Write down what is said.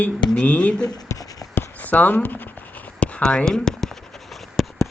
Need some time.